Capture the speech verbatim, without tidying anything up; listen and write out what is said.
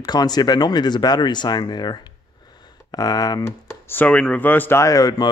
Can't see it, but normally there's a battery sign there. Um, so in reverse diode mode,